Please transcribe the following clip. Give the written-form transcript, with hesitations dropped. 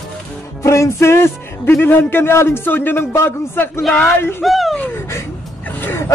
Princess, binilhan ka ni Aling Sonia ng bagong saklay.